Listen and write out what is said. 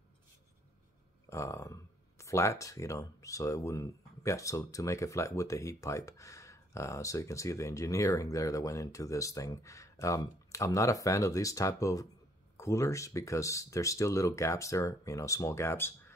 flat, you know, so it wouldn't, yeah, so to make it flat with the heat pipe. So you can see the engineering there that went into this thing. I'm not a fan of these type of coolers because there's still little gaps there, you know, small gaps.